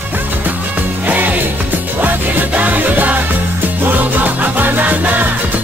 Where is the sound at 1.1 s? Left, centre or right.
Right.